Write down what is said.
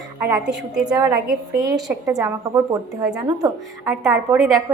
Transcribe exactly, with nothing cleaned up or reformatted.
আর রাতে শুতে যাওয়ার আগে ফ্রেশ একটা জামা কাপড় পরতে হয়, জানো তো। আর তারপরে দেখো।